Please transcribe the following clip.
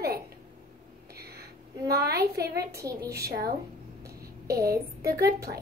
My favorite TV show is The Good Place.